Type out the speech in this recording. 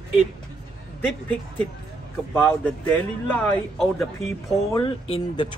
It depicted about the daily life of the people in the